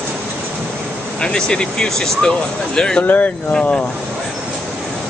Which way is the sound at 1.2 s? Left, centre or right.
Centre.